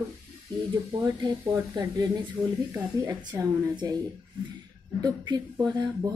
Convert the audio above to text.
ये जो पॉट है, पॉट का ड्रेनेज होल भी काफ़ी अच्छा होना चाहिए, तो फिर पौधा बहुत।